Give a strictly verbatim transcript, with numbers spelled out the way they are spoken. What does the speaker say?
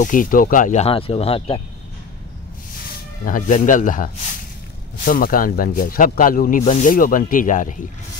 टोकी टोका यहाँ से वहाँ तक, यहाँ जंगल रहा, सब मकान बन गए, सब कॉलोनी बन गई और बनती जा रही।